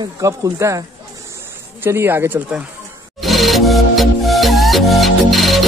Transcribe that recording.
कब खुलता है। चलिए आगे चलते हैं।